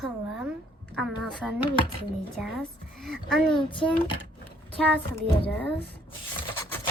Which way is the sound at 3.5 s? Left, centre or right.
Left.